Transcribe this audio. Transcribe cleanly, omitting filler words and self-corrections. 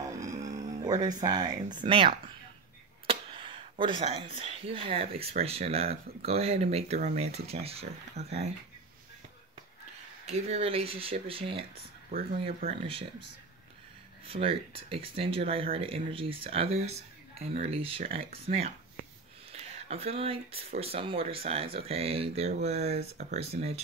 Water signs. Now, water signs, you have expressed your love. Go ahead and make the romantic gesture, okay? Give your relationship a chance. Work on your partnerships. Flirt. Extend your lighthearted energies to others and release your ex. Now, I'm feeling like for some water signs, okay, there was a person that